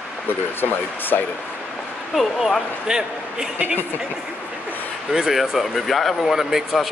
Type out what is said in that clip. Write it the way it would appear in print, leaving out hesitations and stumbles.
Look at this. Somebody excited. Oh, I'm there. Let me tell y'all something. If y'all ever want to make Tasha